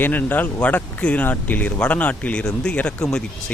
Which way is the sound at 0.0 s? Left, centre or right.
Left.